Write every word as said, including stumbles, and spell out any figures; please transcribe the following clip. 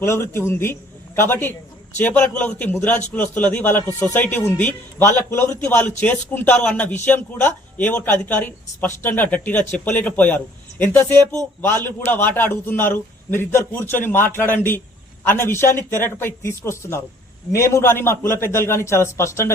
కులవృత్తి ఉంది కాబట్టి చేపల కులవృత్తి ముదిరాజ్ కులస్తులది, వాళ్ళకు సొసైటీ ఉంది, వాళ్ళ కులవృత్తి వాళ్ళు చేసుకుంటారు అన్న విషయం కూడా ఏ ఒక్క అధికారి స్పష్టంగా గట్టిగా చెప్పలేకపోయారు. ఎంతసేపు వాళ్ళు కూడా వాటా అడుగుతున్నారు, మీరిద్దరు కూర్చొని మాట్లాడండి అన్న విషయాన్ని తెరపై తీసుకొస్తున్నారు. మేము కానీ మా కుల పెద్దలు కానీ చాలా స్పష్టంగా.